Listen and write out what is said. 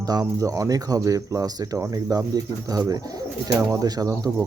দাম যে অনেক হবে, প্লাস এটা অনেক দাম দিয়ে কিনতে হবে, এটা আমাদের সাধারণত।